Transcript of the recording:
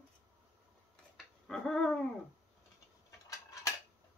Aha.